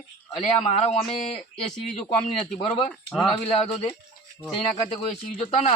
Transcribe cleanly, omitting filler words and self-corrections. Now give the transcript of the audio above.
અલે આ મારા અમે એ સિરીઝો કોમની નથી, બરોબર? હું નવી લાવ્યો તો તેના કરતા કોઈ સિરીઝો તને.